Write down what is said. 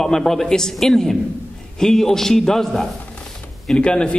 My brother, it's in him. He or she does that.